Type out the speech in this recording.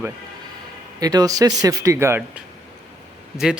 এটা হচ্ছে safety guard. যেহেতু।